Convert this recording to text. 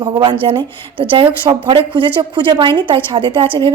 ভগবান জানে। তো যাই হোক, সব ঘরে খুঁজেছে, খুঁজে পাইনি, তাই ছাদেতে আছে ভেবে।